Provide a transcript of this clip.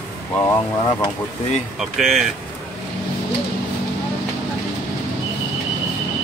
Bawang merah, bawang putih. Oke.